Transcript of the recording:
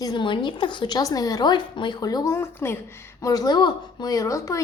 Різноманітних сучасних героїв моїх улюблених книг. Можливо, мої розповіді.